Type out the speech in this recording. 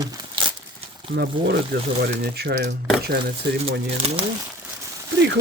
Набори для заварювання чаю, для чайної церемонії. Ну, приїхав.